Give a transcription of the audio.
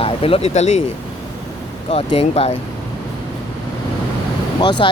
เป็นรถอิตาลี ก็เจ๊งไป มอไซ